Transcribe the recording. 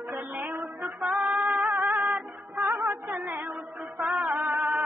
चले उस पार, आओ चले उस पार।